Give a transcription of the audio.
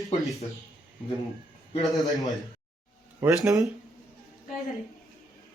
पडलीस तर म्हणजे पिढा जाईल माझी. वैष्णवी. काय झाले?